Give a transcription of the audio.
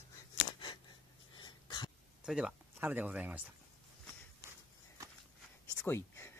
それでは、春でございました。しつこい。